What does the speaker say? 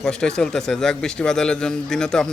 কষ্টই চলতেছে। যাক, বৃষ্টি বাদলের জন্য দিনে তো।